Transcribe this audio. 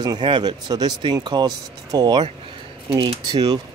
Doesn't have it. So this thing calls for me to